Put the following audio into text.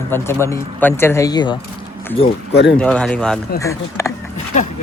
Puncture બની, puncture થઈ ગયું હો. જો કર્યું. જો ખાલી વાઘ.